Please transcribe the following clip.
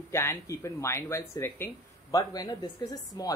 Can keep in mind while selecting. But when a discus is small,